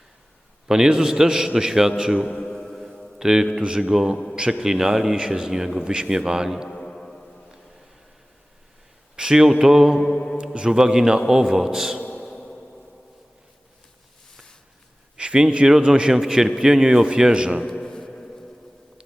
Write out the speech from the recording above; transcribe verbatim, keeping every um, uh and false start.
Pan Jezus też doświadczył tych, którzy Go przeklinali i się z Niego wyśmiewali. Przyjął to z uwagi na owoc. Święci rodzą się w cierpieniu i ofierze.